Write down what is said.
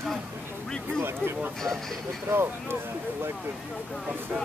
Good throw. Collective.